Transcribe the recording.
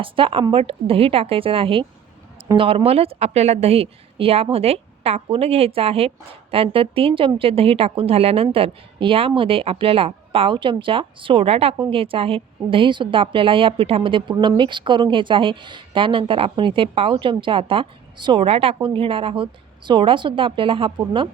जास्त आंबट दही टाकायचं नाही, नॉर्मलच आपल्याला दही यामध्ये टाकून घ्यायचं आहे. त्यानंतर 3 चमचे दही टाकून झाल्यानंतर यामध्ये आपल्याला पाव चमचा सोडा टाकून घ्यायचा आहे. दहीसुद्धा आपल्याला या पिठामध्ये पूर्ण मिक्स करून घ्यायचं आहे. त्यानंतर आपण इथे पाव चमचा आता सोडा टाकून घेणार आहोत. सोडासुद्धा आपल्याला हा पूर्ण.